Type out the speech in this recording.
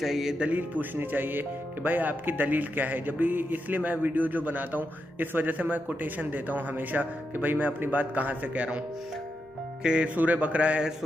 चाहिए, दलील पूछनी चाहिए कि भाई आपकी दलील क्या है। जब भी, इसलिए मैं वीडियो जो बनाता हूँ इस वजह से मैं कोटेशन देता हूँ हमेशा कि भाई मैं अपनी बात कहाँ से कह रहा हूँ। कि सूरह बकरा है।